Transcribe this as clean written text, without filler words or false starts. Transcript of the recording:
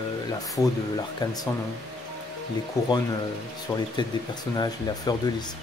La faux de l'arcane sans nom, les couronnes sur les têtes des personnages, la fleur de lys.